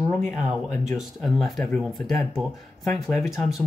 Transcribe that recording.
Wrung it out and left everyone for dead. But thankfully, every time someone